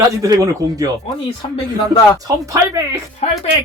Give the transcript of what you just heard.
미라지 드래곤을 공격. 아니 300이 난다. 1800! 800!